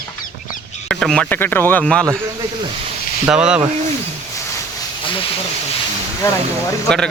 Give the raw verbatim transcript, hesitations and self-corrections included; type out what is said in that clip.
ಕಟ್ರಿ, ಮೊಟ್ಟೆ ಕಟ್ರಿ, ಹೋಗೋದು ಮಾಲ್ ದಬ ದಬ ಕಟ್ರಿ.